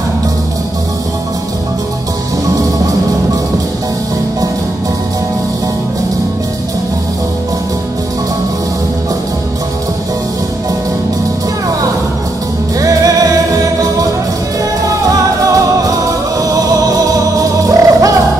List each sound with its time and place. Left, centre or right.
12.8 s music: right